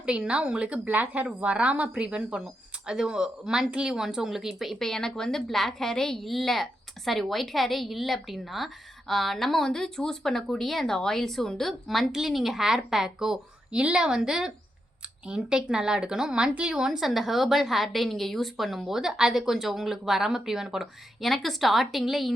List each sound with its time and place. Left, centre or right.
0.0 s a woman's voice: right; by 4.8 s centre
4.8 s a woman's voice: centre
12.1 s a woman's voice: centre
13.7 s a woman's voice: right; by 22.3 s centre